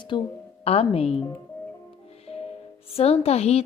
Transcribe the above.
Amém. Santa Rita.